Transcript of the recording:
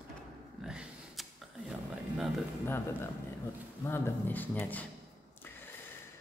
Надо, да, мне, вот надо мне снять.